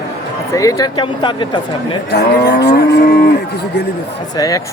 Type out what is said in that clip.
আচ্ছা, এটার কেমন টার্গেট আছে আপনার? টার্গেট 100 100 কিছু গেলি বেশি। আচ্ছা।